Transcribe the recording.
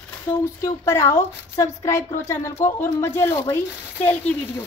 तो उसके ऊपर आओ, सब्सक्राइब करो चैनल को और मजे लो भाई सेल की वीडियो।